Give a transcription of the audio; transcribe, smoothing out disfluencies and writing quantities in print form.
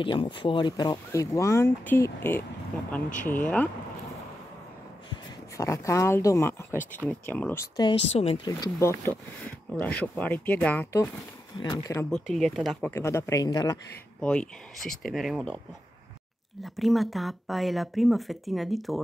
Tiriamo fuori però i guanti e la panciera. Farà caldo, ma questi li mettiamo lo stesso, mentre il giubbotto lo lascio qua ripiegato e anche una bottiglietta d'acqua che vado a prenderla, poi sistemeremo dopo. La prima tappa e la prima fettina di torta.